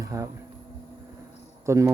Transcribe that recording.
ครับ ต้นมะ